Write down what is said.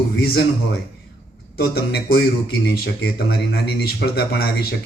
Vision હોય તો તમને કોઈ રોકી નહીં શકે. તમારી નાની નિષ્ફળતા પણ આવી શકે.